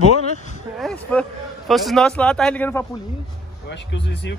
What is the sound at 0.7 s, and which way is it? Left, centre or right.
Speech, centre.